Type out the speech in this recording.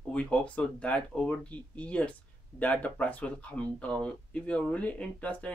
We hope so that over the years that the price will come down. If you are really interested